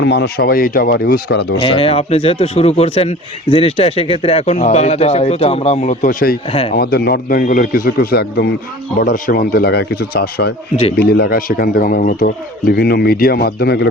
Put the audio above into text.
মানুষ সবাই এইটা আবার ইউজ করা ধরছে। হ্যাঁ, আপনি যেহেতু শুরু করছেন জিনিসটা, সেক্ষেত্রে এখন বাংলাদেশে এটা আমরা মূলত সেই আমাদের নর্থ বেঙ্গলের কিছু কিছু একদম বর্ডার সীমান্ত এলাকায় কিছু চাষ হয়, বিল এলাকায়, সেখান থেকে আমরা মূলত বিভিন্ন মিডিয়া মাধ্যমে এগুলো।